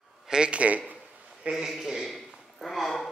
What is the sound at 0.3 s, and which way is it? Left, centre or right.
Speech, right.